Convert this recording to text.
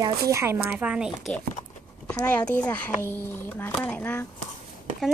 有啲係買翻嚟嘅，係啦，有啲就係買翻嚟啦。咁。